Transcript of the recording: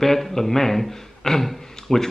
Bed a Man, which